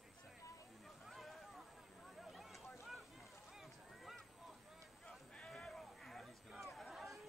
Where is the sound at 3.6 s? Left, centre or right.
Centre.